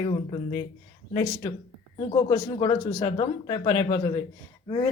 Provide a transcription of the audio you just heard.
ఉంటుంది. నెక్స్ట్ ఇంకో క్వశ్చన్ కూడా చూసేద్దాం, పని అయిపోతుంది. వివిధ.